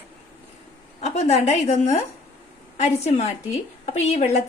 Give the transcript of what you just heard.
അപ്പോൾ എന്താണ്ട് ഇതൊന്ന് അരിച്ച് മാറ്റി. അപ്പോൾ ഈ വെള്ളത്തിൽ